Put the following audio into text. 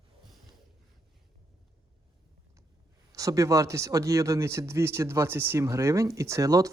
Собівартість однієї одиниці 227 гривень, і цей лот.